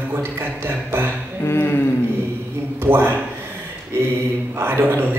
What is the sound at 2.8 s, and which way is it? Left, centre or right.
Speech, right.